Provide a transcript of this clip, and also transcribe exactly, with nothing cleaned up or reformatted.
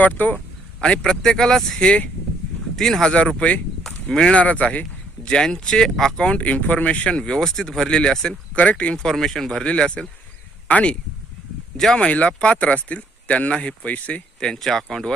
वाटतो आणि प्रत्येकालाच हे तीन हजार रुपये मिळणारच आहे. ज्यांचे अकाउंट इन्फॉर्मेशन व्यवस्थित भरलेले असेल, करेक्ट इन्फॉर्मेशन भरलेले असेल आणि ज्या महिला पात्र असतील त्यांना हे पैसे त्यांच्या अकाउंटवर.